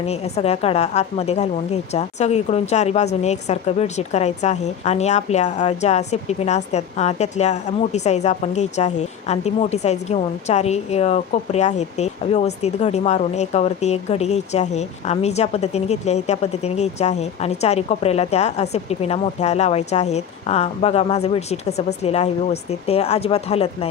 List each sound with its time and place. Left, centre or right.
0.0 s a woman's voice: left